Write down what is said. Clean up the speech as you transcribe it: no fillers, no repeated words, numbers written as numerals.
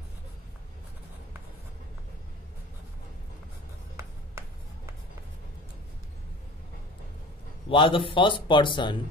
Was the first person.